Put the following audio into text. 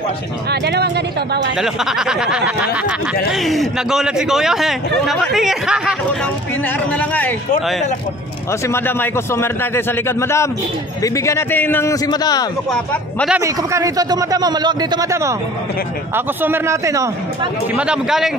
Ah, dalawang ganito, bawas. Dalawa. Nagulat si Kuya eh. Napatingin. Unang pinar na lang eh. Ay. Oh, si Madam, may customer natin sa likod. Madam, bibigyan natin ng si Madam. Madam, ikot ka rito to, Madam. Oh. Maluwag dito, Madam. Oh. Ah, customer natin, oh. Si Madam galing.